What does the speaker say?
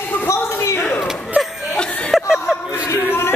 Proposing to you.